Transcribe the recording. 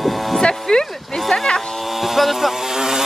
Ça fume, mais ça marche. Doucement, doucement.